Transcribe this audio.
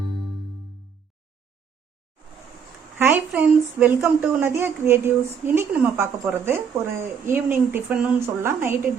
Hi friends, welcome to Nadhiya Creatives. இன்றைக்கி நம்ம பார்க்க போகிறது ஒரு ஈவினிங் டிஃபன்னு சொல்லலாம், நைட்டு.